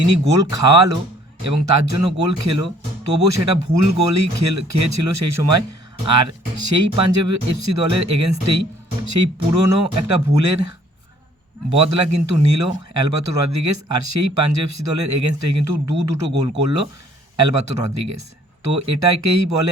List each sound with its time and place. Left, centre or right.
0.0 s speech: right
11.8 s speech: right